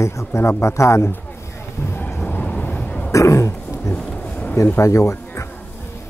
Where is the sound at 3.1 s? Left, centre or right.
Left.